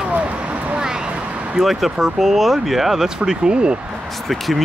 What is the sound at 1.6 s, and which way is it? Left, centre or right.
Speech, centre.